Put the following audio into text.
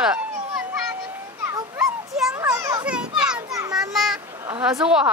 了。我不用讲，我就是这样子，妈妈。啊，是我。